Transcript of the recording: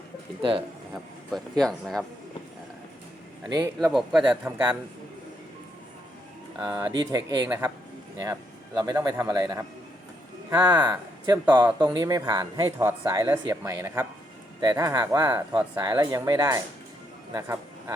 Enter นะครับ เปิดเครื่องนะครับ อันนี้ระบบก็จะทำการ detect เองนะครับเนี่ยครับ เราไม่ต้องไปทำอะไรนะครับ ถ้าเชื่อมต่อตรงนี้ไม่ผ่านให้ถอดสายและเสียบใหม่นะครับ แต่ถ้าหากว่าถอดสายแล้วยังไม่ได้ นะครับ